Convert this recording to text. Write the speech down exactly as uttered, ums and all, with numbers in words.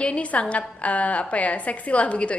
Ini sangat uh, apa ya, seksi lah begitu.